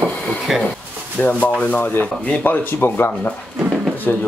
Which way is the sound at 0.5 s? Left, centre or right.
Centre.